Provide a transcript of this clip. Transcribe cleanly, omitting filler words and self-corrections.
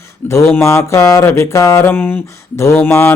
ధూమాకార వికారం. ధూమా.